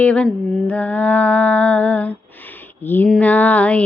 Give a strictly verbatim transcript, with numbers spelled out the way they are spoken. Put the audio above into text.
வந்தார். என்னாய்.